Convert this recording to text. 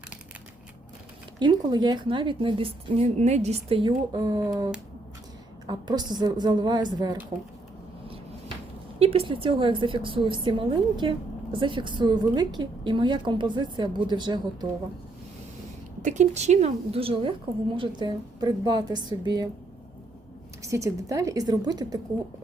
Інколи я їх навіть не дістаю, а просто заливаю зверху. І після цього, як зафіксую всі маленькі, зафіксую великі, і моя композиція буде вже готова. Таким чином, дуже легко ви можете придбати собі всі ці деталі і зробити таку.